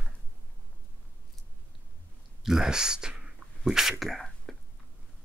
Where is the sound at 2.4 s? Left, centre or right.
Centre.